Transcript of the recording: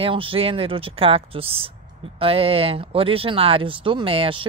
É um gênero de cactos originários do México.